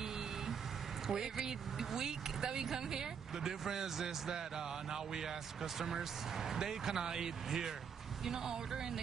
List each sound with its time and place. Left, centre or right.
1.0 s speech: centre